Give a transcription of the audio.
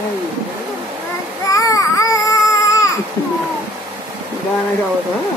गाना गावत।